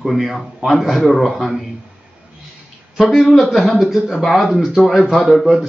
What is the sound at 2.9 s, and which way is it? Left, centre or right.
Speech, centre.